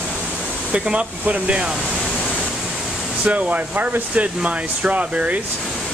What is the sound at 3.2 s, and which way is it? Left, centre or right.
Speech, right.